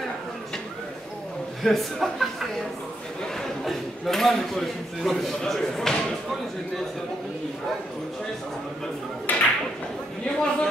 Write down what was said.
Нормальный колледж МТС. Колледж МТС. Мне можно.